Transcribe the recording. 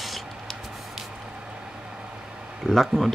Lacken und